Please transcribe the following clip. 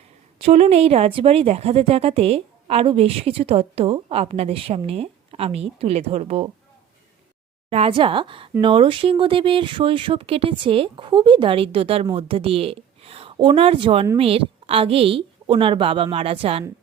চলুন এই রাজবাড়ি দেখাতে দেখাতে আরও বেশ কিছু তথ্য আপনাদের সামনে আমি তুলে ধরব। রাজা নরসিংহদেবের শৈশব কেটেছে খুবই দারিদ্রতার মধ্য দিয়ে। ওনার জন্মের আগেই ওনার বাবা মারা যান।